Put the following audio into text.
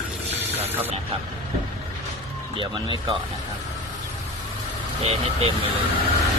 หยอดเข้าไปนะครับ เดี๋ยวมันไม่เกาะนะครับ เทให้เต็มไปเลย